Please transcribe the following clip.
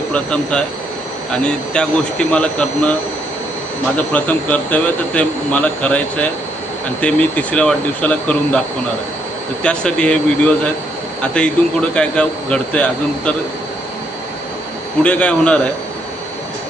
प्रथमतः आहे आणि त्या गोष्टी मला करणं माझं प्रथम कर्तव्य आहे, तर ते मला करायचं आहे आणि ते मी तिसऱ्या वाढदिवसाला करून दाखवणार आहे. तर त्यासाठी हे व्हिडिओज आहेत. आता इथून पुढे काय काय घडतं आहे, अजून तर पुढे काय होणार आहे.